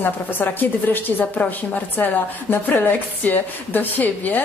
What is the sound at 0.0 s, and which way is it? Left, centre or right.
A woman's voice, left.